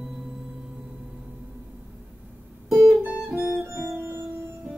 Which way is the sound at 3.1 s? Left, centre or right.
Centre.